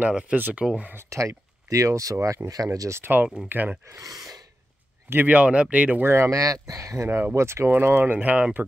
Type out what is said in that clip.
Not a physical type deal, so I can kind of just talk and kind of give y'all an update of where I'm at and what's going on and how I'm